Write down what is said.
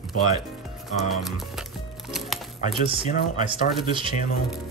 But I just, you know, I started this channel.